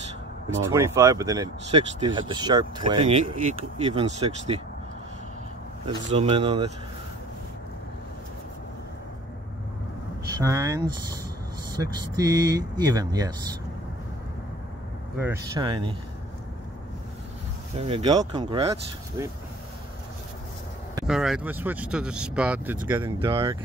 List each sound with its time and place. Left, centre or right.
0.5 s speech: centre
5.9 s speech: right
10.4 s speech: centre
15.1 s speech: centre
17.7 s speech: right
21.0 s speech: centre
23.1 s speech: centre